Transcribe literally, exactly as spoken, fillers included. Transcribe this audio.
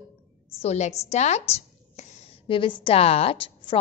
So let's start. We will start from.